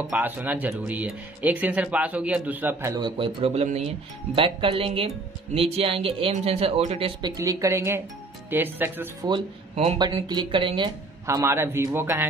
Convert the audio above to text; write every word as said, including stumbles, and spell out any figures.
पास होना जरूरी है। एक सेंसर पास हो गया, दूसरा फेल हो गया, कोई प्रॉब्लम नहीं है। बैक कर लेंगे, नीचे आएंगे, M sensor auto test पे क्लिक करेंगे, test successful, home button click करेंगे, हमारा वीवो का।